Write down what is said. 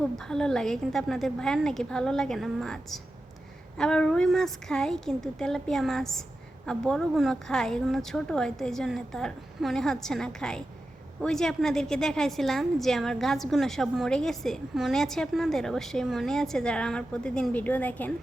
খুব ভালো লাগে, কিন্তু আপনাদের ভাইয়ার নাকি ভালো লাগে না মাছ। আবার রুই মাছ খায়, কিন্তু তেলাপিয়া মাছ আর বড়গুলো খায়, এগুলো ছোটো হয় তো এই জন্যে তার মনে হচ্ছে না খায়। ওই যে আপনাদেরকে দেখাইছিলাম যে আমার গাছগুলো সব মরে গেছে, মনে আছে আপনাদের? অবশ্যই মনে আছে যারা আমার প্রতিদিন ভিডিও দেখেন।